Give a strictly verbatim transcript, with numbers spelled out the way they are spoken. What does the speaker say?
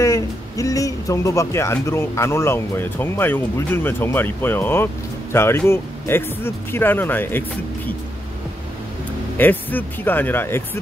일, 이 정도밖에 안 들어, 안 올라온 거예요. 정말 요거 물들면 정말 이뻐요. 자, 그리고 엑스피라는 아이, 엑스피. 에스피가 아니라